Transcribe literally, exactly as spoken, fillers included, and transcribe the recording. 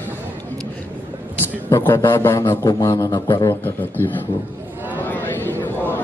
Sifa kwa Baba na kwa Mwana na kwa Roho Mtakatifu.